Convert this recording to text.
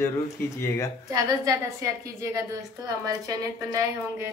जरूर कीजिएगा। ज़्यादा से ज़्यादा शेयर कीजिएगा दोस्तों। हमारे चैनल पर नए होंगे।